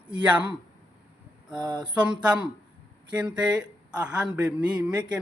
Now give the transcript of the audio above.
ยำส้มตำกินแต่อาหารแบบนี้ไม่กิน